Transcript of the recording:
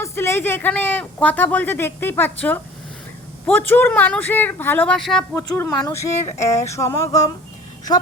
এই যে এখানে কথা বলতে দেখতেই পাচ্ছ, প্রচুর মানুষের ভালোবাসা, প্রচুর মানুষের সমাগম। সব।